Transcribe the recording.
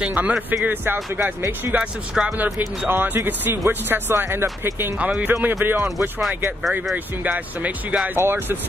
I'm gonna figure this out, so guys, make sure you guys subscribe and notifications on so you can see which Tesla I end up picking. I'm gonna be filming a video on which one I get very, very soon, guys. So make sure you guys all are subscribed.